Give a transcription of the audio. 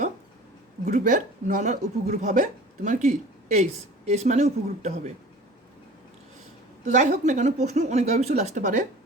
গ্রুপের নর্মাল উপগ্রুপ হবে তোমার কি এইচ, এইচ মানে উপগ্রুপটা হবে। তো যাই হোক না কেন, প্রশ্ন অনেকভাবে চলে আসতে পারে।